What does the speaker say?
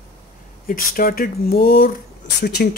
It started more switching.